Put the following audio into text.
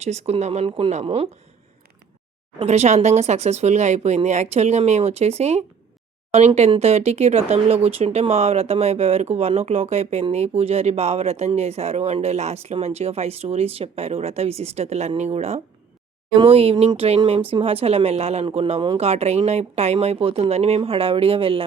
చేసుకుందాం అనుకున్నాము. ప్రశాంతంగా సక్సెస్ఫుల్గా అయిపోయింది. యాక్చువల్గా మేము వచ్చేసి మార్నింగ్ 10:30కి వ్రతంలో కూర్చుంటే మా వ్రతం అయిపోయే వరకు 1 o'clock అయిపోయింది. పూజారి బాగా వ్రతం చేశారు. అండ్ లాస్ట్లో మంచిగా 5 స్టోరీస్ చెప్పారు, వ్రత విశిష్టతలన్నీ కూడా. మేము ఈవినింగ్ ట్రైన్ మేము సింహాచలం వెళ్ళాలనుకున్నాము. ఇంకా ఆ ట్రైన్ టైం అయిపోతుందని మేము హడావిడిగా వెళ్ళాము.